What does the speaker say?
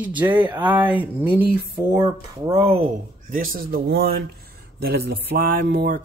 DJI Mini 4 Pro. This is the one that is the Fly More.